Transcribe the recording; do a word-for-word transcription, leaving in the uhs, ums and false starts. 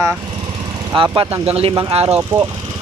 Apat hanggang limang araw po.